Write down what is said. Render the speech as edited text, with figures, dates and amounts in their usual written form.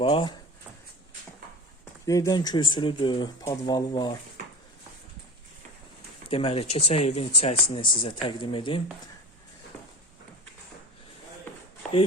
Var. Yerdən kürsülüdür, podvalı var. Deməli, keçək evin içərisini sizə təqdim edim.